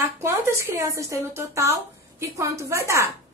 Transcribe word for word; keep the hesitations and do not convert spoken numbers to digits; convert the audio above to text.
Quantas crianças tem no total e quanto vai dar.